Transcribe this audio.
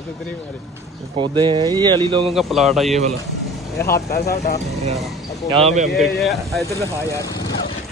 पौधे हैं, ये अली लोगों का प्लाट है ये वाला। ये हाथ है साडा। यहाँ पे हम इधर दिखा यार।